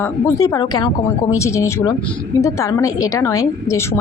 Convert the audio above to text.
বুঝতেই পারো কেন কমিয়েছি জিনিসগুলো, কিন্তু তার মানে এটা নয় যে।